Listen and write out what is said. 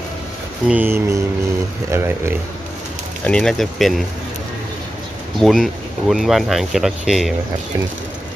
มีอะไรเอ่ย อันนี้น่าจะเป็น วุ้นว่านหางจระเข้นะครับ เป็น